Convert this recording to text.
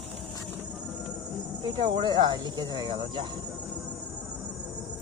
এটা ওরে লিকেজ হয়ে গেল, যা।